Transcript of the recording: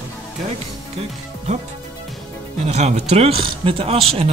Kijk, kijk, hop. En dan gaan we terug met de as en